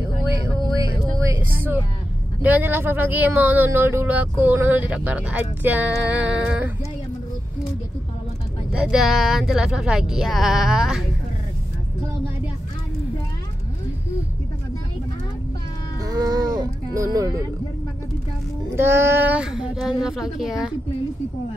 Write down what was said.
Uwe uwe uwe su. Udah nanti live live lagi, mau nonol dulu aku, nonol direktorat aja. Dadah, nanti live live lagi ya. Kalau nggak ada Anda, kita nggak bisa kemana-mana. Mau nonol dulu. Udah, dan live lagi ya.